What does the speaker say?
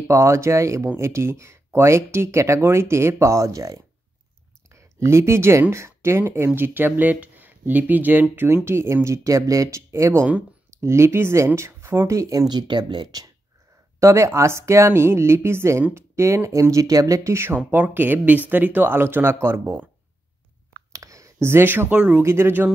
পাওয়া যায় এবং এটি কয়েকটি ক্যাটাগরিতে পাওয়া যায়। Lipizent 10 mg tablet, Lipizent 20 mg tablet এবং লিপিজেন্ট 40 mg tablet. তবে আজকে আমি লিপিজেন্ট 10 mg ট্যাবলেটটি সম্পর্কে বিস্তারিত আলোচনা করব। যে সকল রোগীদের জন্য।